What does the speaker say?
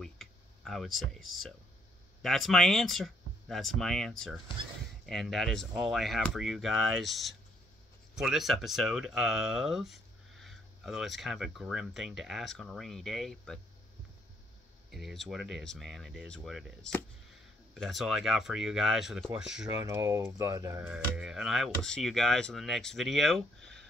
Week, I would say. So that's my answer. That's my answer. And that is all I have for you guys for this episode of, although it's kind of a grim thing to ask on a rainy day, but it is what it is, man. It is what it is. But that's all I got for you guys for the question of the day. And I will see you guys in the next video.